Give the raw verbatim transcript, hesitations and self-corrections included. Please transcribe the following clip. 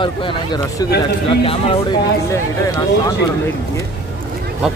இருக்கும். ஏன்னா இங்கே ரஷ் இருக்குது. ஆக்சுவலாக கேமராவோட இல்லை என்கிட்ட, நான் ஸ்டாண்ட் வரல இன்னைக்கு.